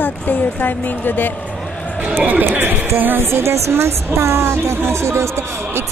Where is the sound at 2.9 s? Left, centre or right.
Right.